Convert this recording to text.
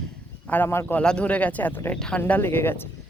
আর আমার গলা ধরে গেছে, এতটাই ঠান্ডা লেগে গেছে।